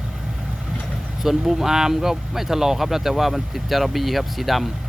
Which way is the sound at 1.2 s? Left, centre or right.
Centre.